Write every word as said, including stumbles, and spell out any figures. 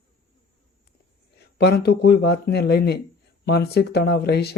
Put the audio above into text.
પરંતુ કોઈ વાતને લઈને માનસિક તણાવ રહી શકે.